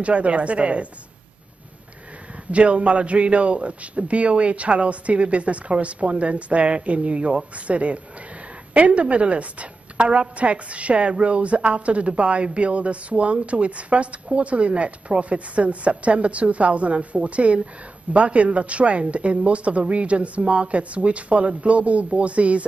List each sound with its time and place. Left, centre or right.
0.0 s a woman's voice: right
2.5 s a woman's voice: right